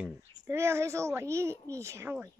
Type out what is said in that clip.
别别还说我一钱我。